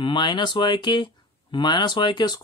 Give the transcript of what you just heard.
Minus yk minus yk.